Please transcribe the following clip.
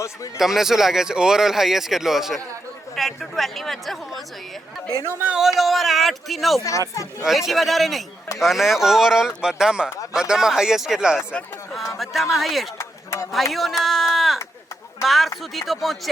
તમને શું લાગે છે, ઓવરઓલ હાઈએસ્ટ કેટલો હશે? 10 ટુ 12ની વચ્ચે હોવો જોઈએ. બહેનોમાં ઓલ ઓવર 8 થી 9, એથી વધારે નહીં. અને ઓવરઓલ બધામાં હાઈએસ્ટ કેટલા હશે? બધામાં હાઈએસ્ટ ભાઈઓના 12 સુધી તો પહોંચશે.